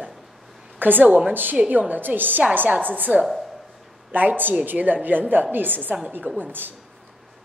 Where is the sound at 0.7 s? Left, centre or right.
Right.